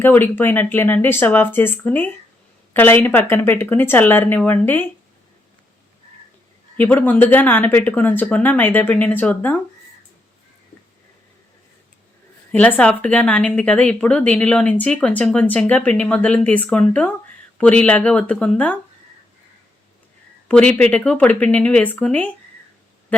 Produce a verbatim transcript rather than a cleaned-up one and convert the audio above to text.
ఇంకా ఉడికిపోయినట్లేనండి. Stove off చేసుకుని కళాయిని పక్కన పెట్టుకుని చల్లారనివ్వండి. ఇప్పుడు ముందుగా నానబెట్టుకుని ఉంచుకున్న మైదా పిండిని చూద్దాం. ఇలా సాఫ్ట్గా నానింది కదా. ఇప్పుడు దీనిలో నుంచి కొంచెం కొంచెంగా పిండి ముద్దలను తీసుకుంటూ పూరీలాగా ఒత్తుకుందాం. పూరీ పీటకు పొడిపిండిని వేసుకుని.